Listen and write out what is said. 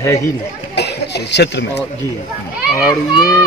है ही नहीं क्षेत्र में। और जी, और ये।